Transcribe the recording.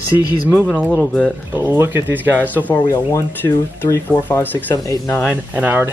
See, he's moving a little bit, but look at these guys. So far we got 1, 2, 3, 4, 5, 6, 7, 8, 9, and I already